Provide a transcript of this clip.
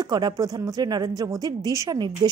করা প্রধানমন্ত্রী নরেন্দ্র মোদীর দিশা নির্দেশ।